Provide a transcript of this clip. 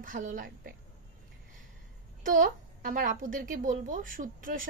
ভালো লাগবে। তো আমার আপুদেরকে বলবো সূত্র।